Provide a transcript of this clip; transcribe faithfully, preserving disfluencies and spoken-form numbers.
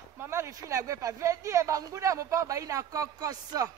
Mama Rifina Gwepa vedi banguna ya mopao bayi na kokoso.